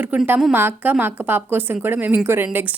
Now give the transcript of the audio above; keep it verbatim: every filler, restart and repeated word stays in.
ఊరుకుంటాము. మా అక్క మా అక్క పాప కోసం కూడా మేము ఇంకో రెండు ఎక్స్ట్రా.